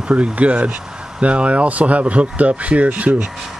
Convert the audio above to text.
Pretty good. Now I also have it hooked up here to